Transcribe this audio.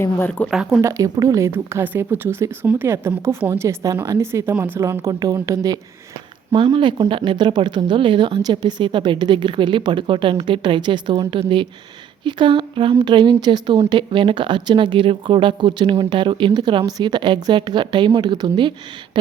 వరకు రాకుండా ఎప్పుడూ లేదు. కాసేపు చూసి సుమతి అత్తమ్మకు ఫోన్ చేస్తాను అని సీత మనసులో అనుకుంటూ ఉంటుంది. మామ లేకుండా నిద్ర పడుతుందో లేదో అని చెప్పి సీత బెడ్ దగ్గరికి వెళ్ళి పడుకోవటానికి ట్రై చేస్తూ ఉంటుంది. ఇక రామ్ డ్రైవింగ్ చేస్తూ ఉంటే వెనక అర్చన గిరి కూడా కూర్చుని ఉంటారు. ఎందుకు రామ్, సీత ఎగ్జాక్ట్గా టైం అడుగుతుంది.